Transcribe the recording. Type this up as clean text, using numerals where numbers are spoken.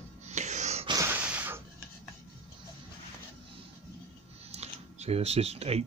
See, this is 8.